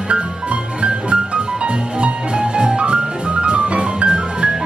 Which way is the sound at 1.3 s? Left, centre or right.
Right.